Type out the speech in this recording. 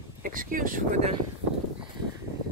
Excuse for the